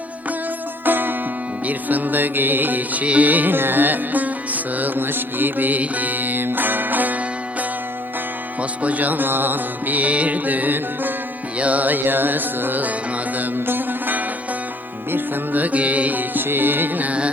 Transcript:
Bir fındık içine sığmış gibiyim. Koskocaman bir dünyaya sığmadım. Bir fındık içine.